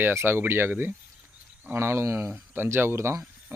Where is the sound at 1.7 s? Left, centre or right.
Right.